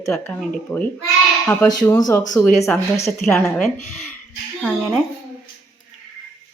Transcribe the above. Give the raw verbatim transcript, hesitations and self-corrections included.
വെക്കാൻ വേണ്ടി പോയി. അപ്പോൾ ഷൂവും സോക്സ് ഊരിയ സന്തോഷത്തിലാണ് അവൻ. അങ്ങനെ.